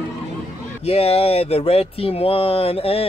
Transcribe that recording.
Yeah, the red team won.